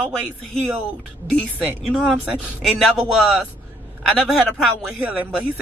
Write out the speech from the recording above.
Always healed decent. You know what I'm saying? It never was. I never had a problem with healing, but he said